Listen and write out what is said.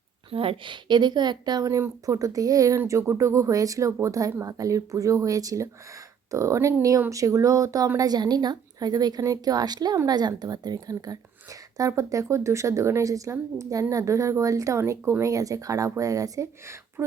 আর এদিকেও একটা মানে ফটো দিয়ে এখানে যোগ্য টোগ্য হয়েছিল বোধ হয়, মা কালীর পুজো হয়েছিল। তো অনেক নিয়ম, সেগুলো তো আমরা জানি না, হয়তো এখানে কেউ আসলে আমরা জানতে পারতাম এখানকার। তারপর দেখো দোসার দোকানে এসেছিলাম, জানি না দোসার কোয়ালিটিটা অনেক কমে গেছে, খারাপ হয়ে গেছে পুরো।